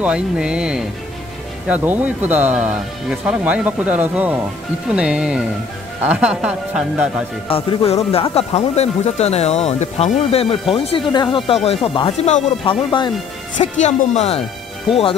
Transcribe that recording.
와 있네. 야, 너무 이쁘다. 이게 사랑 많이 받고 자라서 이쁘네. 아, 잔다 다시. 아, 그리고 여러분들 아까 방울뱀 보셨잖아요. 근데 방울뱀을 번식을 하셨다고 해서 마지막으로 방울뱀 새끼 한 번만 보고 가도록.